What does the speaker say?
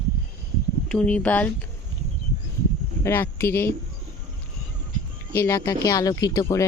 টুনি bulb রাত্রিরে এলাকাকে আলোকিত করে।